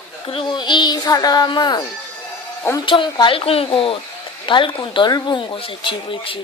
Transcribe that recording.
그리고 이 사람은 엄청 밝은 곳, 밝고 넓은 곳에 집을.